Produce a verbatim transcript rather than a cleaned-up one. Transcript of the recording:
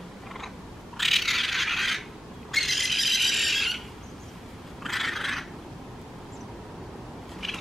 (no speech)